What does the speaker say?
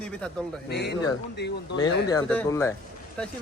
Undi ante dol le.